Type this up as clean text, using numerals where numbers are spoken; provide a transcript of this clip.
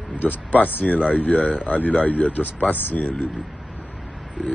M just pa siyen Larivière, Arly Larivière just pa siyen Lemieux.